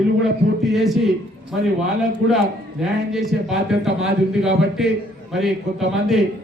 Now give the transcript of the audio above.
కూడా పూర్తి చేసి మరి వాళ్ళకు కూడా న్యాయం చేసే బాధ్యత మాది ఉంది. కాబట్టి మరి కొంతమంది.